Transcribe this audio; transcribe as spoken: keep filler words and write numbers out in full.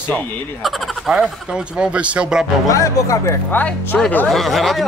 Sei ele, rapaz. Ah, é? Então vamos ver se é o brabão. Vai, boca aberta, vai. Senhor, meu, Renato.